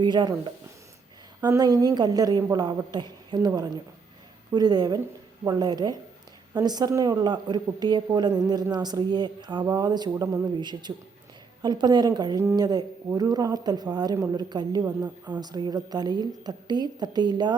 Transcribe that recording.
വീഴാറുണ്ട്. അന്ന് ഇനിയും കല്ലെറിയുമ്പോൾ ആവട്ടെ എന്ന് പറഞ്ഞു. ഗുരുദേവൻ വളരെ അനുസരണയുള്ള ഒരു കുട്ടിയെപ്പോലെ നിന്നിരുന്ന ആ സ്ത്രീയെ ആപാദചൂഡമൊന്ന് വീക്ഷിച്ചു. അല്പനേരം കഴിഞ്ഞത് ഒരു റാത്തൽ ഭാരമുള്ളൊരു കല്ല് വന്ന് ആ സ്ത്രീയുടെ തലയിൽ തട്ടി തട്ടിയില്ല.